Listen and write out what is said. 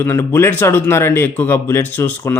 Bullets అడుగుతున్నారండి ఎక్కువగా. Bullets చూసుకున్న.